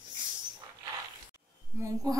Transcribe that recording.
Mu nku.